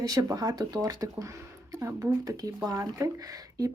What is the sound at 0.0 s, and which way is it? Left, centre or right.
Speech, right.